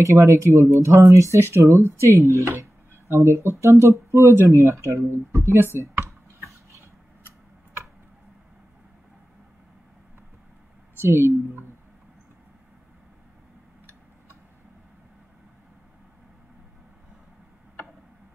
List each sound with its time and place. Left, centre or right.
0.0 s speech: right
5.6 s computer keyboard: right
11.0 s speech: right